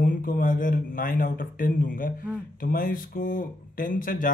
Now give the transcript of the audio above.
को मैं अगर 9 आउट ऑफ 10 दूंगा तो मैं इसको 10 से।